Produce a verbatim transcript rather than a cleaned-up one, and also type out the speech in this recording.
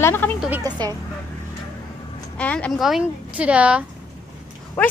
Wala na kaming tubig kasi. And I'm going to the... Where's